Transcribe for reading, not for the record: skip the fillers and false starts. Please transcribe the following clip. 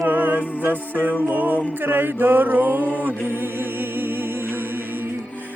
За селом край дороги.